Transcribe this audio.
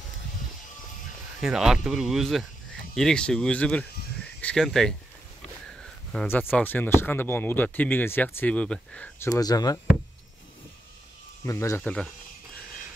Енді арты бір өзі ерекше, өзі бір кішкентай зат салғыш. Енді ешқандай бұған удар тимеген сияқты, себебі жылы жаңа. Міне, мына жақтарда.